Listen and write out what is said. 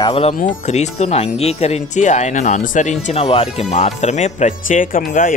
కేవలము క్రీస్తును అంగీకరించి ఆయనను అనుసరించిన వారికి మాత్రమే ప్రత్యేకంగా.